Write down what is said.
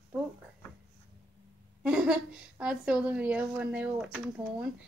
Book. I saw the video when they were watching porn.